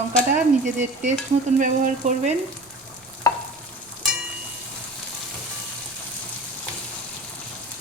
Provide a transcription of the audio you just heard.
লঙ্কাটা নিজেদের টেস্ট মতন ব্যবহার করবেন।